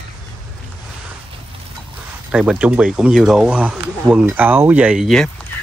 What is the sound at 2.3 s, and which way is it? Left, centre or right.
Speech, centre.